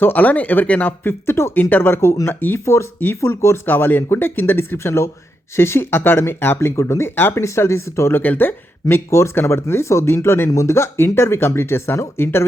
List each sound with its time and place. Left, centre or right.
0.0 s speech: left
1.3 s speech: left
1.7 s speech: left
2.3 s speech: left
3.2 s speech: left
3.7 s speech: left
7.2 s speech: left
7.4 s speech: left
8.1 s speech: left
9.0 s speech: left
10.9 s speech: left